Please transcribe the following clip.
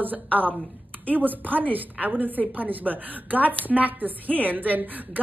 He was punished. I wouldn't say punished, but God smacked his hands and